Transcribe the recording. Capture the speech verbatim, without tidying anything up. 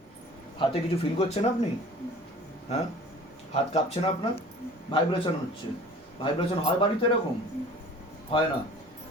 হাতে কিছু ফিল করছেন আপনি? হ্যাঁ, হাত কাঁপছে না আপনার? ভাইব্রেশন হচ্ছে? ভাইব্রেশন হয় বাড়িতে এরকম? হয় না।